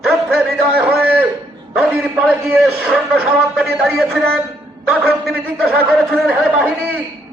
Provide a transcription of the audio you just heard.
যুদ্ধে বিজয় হয়ে নদীর পাড়ে গিয়ে সৈন্য সামন্ত নিয়ে দাঁড়িয়েছিলেন, তখন তিনি জিজ্ঞাসা করেছিলেন, হে বাহিনী,